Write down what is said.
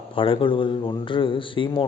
படகுகளுள் ஒன்று சீமோன்.